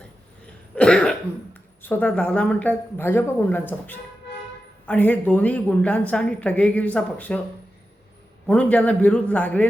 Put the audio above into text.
आहे. स्वतः दादा म्हणतात भाजप गुंडांचा पक्ष आहे आणि हे दोन्ही गुंडांचा आणि टगेगिरीचा पक्ष म्हणून ज्यांना बिरूद लागले.